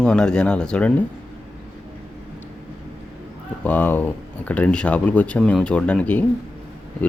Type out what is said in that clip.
ఉన్నారు జనాలు చూడండి. వావ్, ఇక్కడ రెండు షాపులకు వచ్చాం మేము చూడడానికి.